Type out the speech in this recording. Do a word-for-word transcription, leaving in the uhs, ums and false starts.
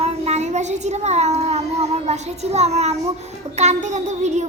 নানির বাসায় ছিলাম আর আমার আম্মু আমার বাসায় ছিল। আমার আম্মু কানতে কানতে ভিডিও।